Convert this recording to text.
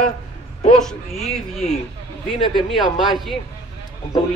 Πώς οι ίδιοι δίνεται μία μάχη.